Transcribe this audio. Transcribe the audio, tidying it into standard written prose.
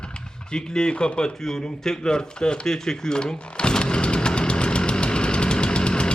Jikleyi kapatıyorum. Tekrar start'a çekiyorum.